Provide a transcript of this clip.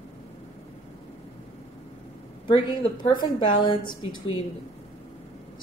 Bringing the perfect balance between